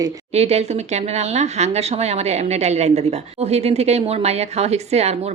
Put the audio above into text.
এই ডাইল তুমি কেমনে রান্না, হাঙ্গার সময় আমার এমনি ডাইল রান্দা দিবা। ও সেই দিন থেকেই মোর মাইয়া খাওয়া শিখছে আর মোর।